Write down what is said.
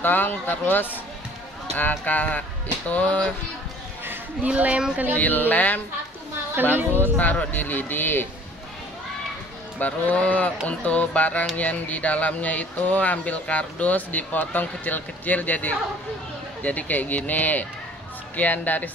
Potong terus itu dilem ke lidi. Dilem, baru taruh di lidi. Baru untuk barang yang di dalamnya itu ambil kardus, dipotong kecil-kecil jadi kayak gini. Sekian dari.